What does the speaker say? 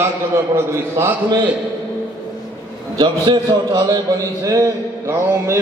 करना पड़त रही। साथ में जब से शौचालय बनी से गांव में।